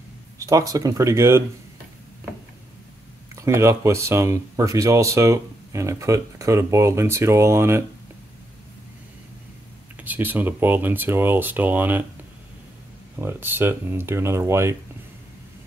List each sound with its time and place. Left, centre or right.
0.4 s speech: centre
3.3 s speech: centre
10.0 s speech: centre
13.2 s speech: centre